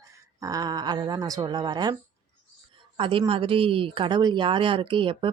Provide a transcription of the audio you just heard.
அதை தான் நான் சொல்ல வரேன். அதே மாதிரி கடவுள் யார் யாருக்கு எப்போ.